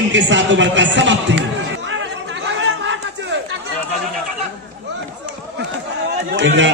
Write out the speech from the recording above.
के साथ ओवर का समाप्ति।